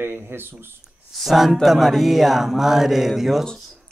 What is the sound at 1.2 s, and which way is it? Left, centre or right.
Speech, centre.